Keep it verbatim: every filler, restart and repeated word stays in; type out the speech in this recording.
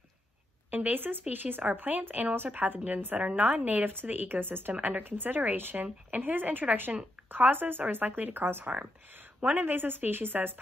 Invasive species are plants, animals, or pathogens that are non-native to the ecosystem under consideration and whose introduction causes or is likely to cause harm. One invasive species that is